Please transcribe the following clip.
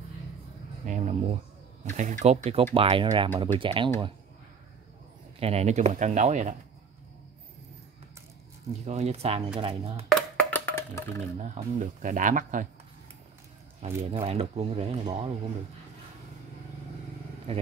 Anh em nào mua, mình thấy cái cốt bài nó ra mà nó bị chản luôn rồi. Cây này nói chung là cân đối rồi đó, chỉ có cái vết sam ngay chỗ này nó nhiều khi nhìn nó không được đã mắt thôi. Mà về mấy bạn đục luôn cái rễ này bỏ luôn cũng được. Cái rễ.